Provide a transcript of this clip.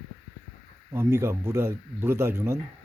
어미가 물어다 주는.